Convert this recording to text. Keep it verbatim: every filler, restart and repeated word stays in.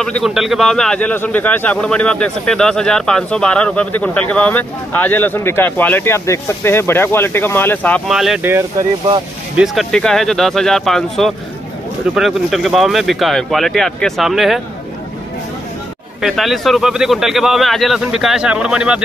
प्रति क्विंटल के भाव में आज ये लहसुन बिका है। शामगढ़ मंडी में आप देख सकते हैं दस हजार पाँच सौ बारह रुपए प्रति क्विंटल के भाव में आज ये लहसुन बिका है। क्वालिटी आप देख सकते हैं, बढ़िया क्वालिटी का माल है, साफ माल है। डेढ़ करीब बीस कट्टी का है जो दस हजार पाँच सौ रुपये क्विंटल के भाव में बिका है। क्वालिटी आपके सामने है। पैंतालीस सौ रुपये प्रति क्विंटल के भाव में आज ये लहसुन बिका है। शामगढ़ मंडी में आप।